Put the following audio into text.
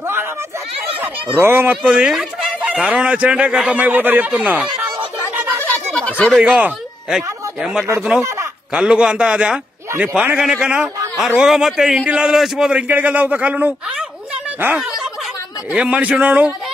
రోగం వస్తుంది, కరోనా వచ్చిందంటే గతమైపోతారు చెప్తున్నా. చూడు ఇగో, ఏం మాట్లాడుతున్నావు? కళ్ళుకు అంతా అదే నీ పానకానే కన్నా ఆ రోగం వస్తే ఇంటి లాదులో చచ్చిపోతారు. ఇంకెక్కడికి తాగుతావు కళ్ళు నువ్వు? ఏం మనిషి ఉన్నాడు?